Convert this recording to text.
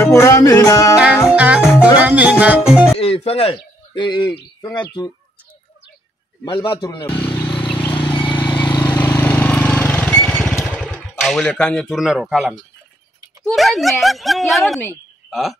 Buramina. Buramina. Fɛngɛ tu Maliba tourné. A wele k'an ye tourné rɔ k'a la. Tourné jumɛn? Yɔrɔ jumɛn? Ah?